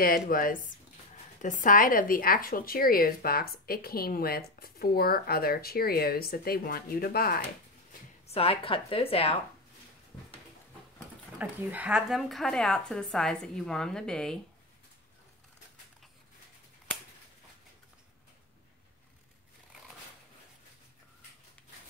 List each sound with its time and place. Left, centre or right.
0.0 s speech: left
8.3 s a woman's voice: left
11.3 s speech: centre